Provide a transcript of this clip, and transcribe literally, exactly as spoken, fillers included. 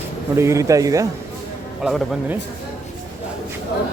ನೋಡಿ, ಈ ರೀತಿಯಾಗಿದೆ. ಒಳಗಡೆ ಬಂದಿನಿ.